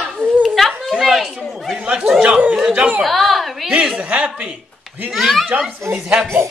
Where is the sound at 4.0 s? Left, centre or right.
Right.